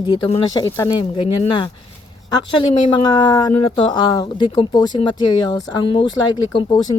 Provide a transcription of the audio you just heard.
Dito mo na siya itanim, ganyan na. Actually, may mga ano na to, decomposing materials. Ang most likely composing